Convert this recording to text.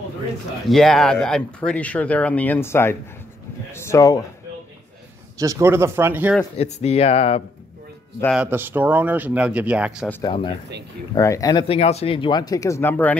Yeah, I'm pretty sure they're on the inside. So just go to the front here. It's the store owners, and they'll give you access down there. Thank you. All right. Anything else you need? Do you want to take his number?